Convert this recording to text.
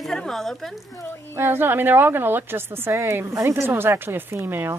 Cut them all open. Well, no, I mean, they're all going to look just the same. I think this one was actually a female.